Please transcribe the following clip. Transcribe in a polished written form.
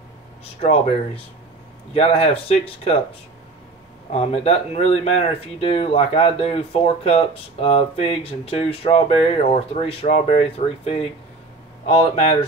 Strawberries. You got to have 6 cups. It doesn't really matter if you do, like I do, 4 cups of figs and 2 strawberry, or 3 strawberry, 3 fig. All that matters